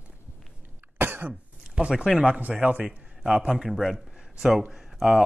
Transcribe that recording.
I'll say clean, I'm not going to say healthy, pumpkin bread. So.